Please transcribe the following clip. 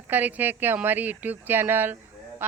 કરી છે કે અમારી યુટ્યુબ ચેનલ.